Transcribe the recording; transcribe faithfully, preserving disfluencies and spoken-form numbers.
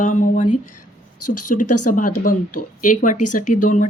मऊ आणि सुटसुटीत असा भात बनतो. एक वाटीसाठी दोन वाटी.